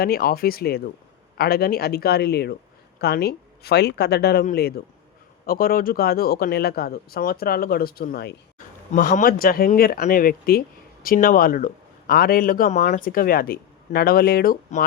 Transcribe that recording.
తిరగని ఆఫీస్ లేదు. అడగని అధికారి లేడు. కానీ ఫైల్ కదలడం లేదు. ఒక రోజు కాదు, ఒక నెల కాదు, సంవత్సరాలు గడుస్తున్నాయి. మహమ్మద్ జహంగీర్ అనే వ్యక్తి చిన్న బాలుడు. 6 ఏళ్లుగా మానసిక వ్యాధి. నడవలేడు.